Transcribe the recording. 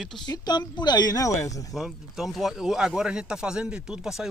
E estamos por aí, né, Wesley? Agora a gente tá fazendo de tudo para sair.